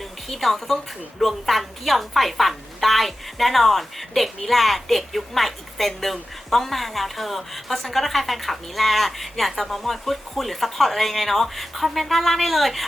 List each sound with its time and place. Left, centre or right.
0.0 s a woman's voice: centre